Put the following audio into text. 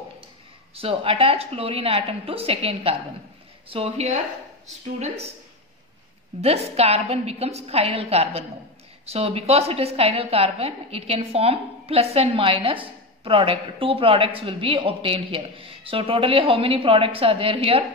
So attach chlorine atom to second carbon. So here students, this carbon becomes chiral carbon now. So because it is chiral carbon, it can form plus and minus product. Two products will be obtained here. So totally how many products are there here?